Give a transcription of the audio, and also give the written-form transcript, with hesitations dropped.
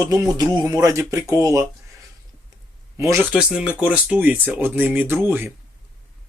Одному другому ради прикола. Може, хтось ними користується одним і другим.